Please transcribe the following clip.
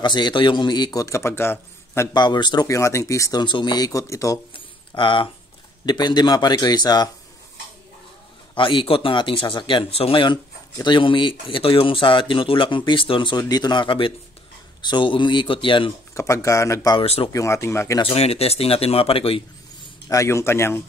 Kasi ito yung umiikot kapag nag-power stroke yung ating piston. So umiikot ito. Depende mga parekoy sa ikot ng ating sasakyan. So ngayon, ito yung sa tinutulak ng piston. So dito nakakabit. So umiikot yan kapag nag-power stroke yung ating makina. So ngayon i-testing natin mga parekoy yung kanyang